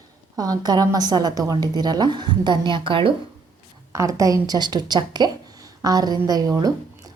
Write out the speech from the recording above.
ಗರಂ ಮಸಾಲ ತೊಗೊಂಡಿದ್ದೀರಲ್ಲ, ಧನಿಯಾ ಕಾಳು, ಅರ್ಧ ಇಂಚಷ್ಟು ಚಕ್ಕೆ, 6ರಿಂದ 7.